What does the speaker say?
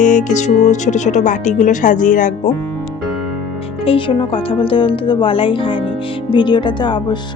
কিছু ছোট ছোট বাটিগুলো সাজিয়ে রাখবো। এই শোনো, কথা বলতে বলতে তো বলাই হয়নি, ভিডিওটাতে অবশ্যই।